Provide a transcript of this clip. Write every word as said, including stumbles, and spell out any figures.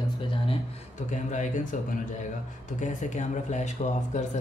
पे जाना है तो camera icon open हो जाएगा। तो कैसे कैमरा फ्लैश को ऑफ कर सकते।